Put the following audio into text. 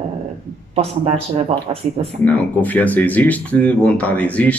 possam dar a volta à situação. Não, confiança existe, vontade existe.